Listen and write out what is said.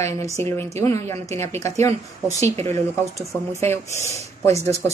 En el siglo XXI ya no tiene aplicación, o sí, pero el Holocausto fue muy feo, pues dos cosas.